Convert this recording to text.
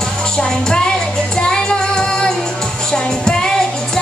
Shine bright like a diamond. Shine bright like a